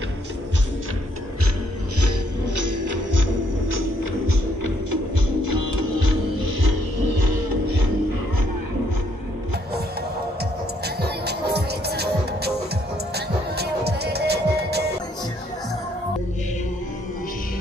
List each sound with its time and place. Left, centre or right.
2.7 s music: right
11.0 s music: right